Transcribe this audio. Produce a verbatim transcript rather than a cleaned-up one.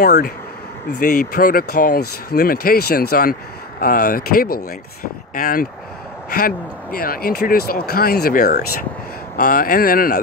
The protocol's limitations on uh, cable length and had you know, introduced all kinds of errors. Uh, and then another.